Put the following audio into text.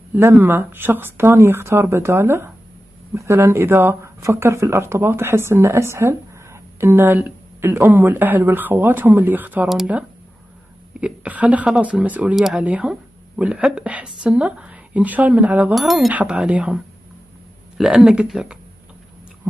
لما شخص ثاني يختار بداله. مثلا إذا فكر في الارتباط أحس إنه أسهل إن الأم والأهل والخوات هم اللي يختارون له، خلي خلاص المسؤولية عليهم، والعبء أحس إنه ينشال من على ظهره وينحط عليهم. لأن قلت لك.